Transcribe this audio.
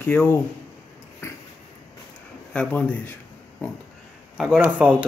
Aqui é a bandeja. Pronto. Agora falta.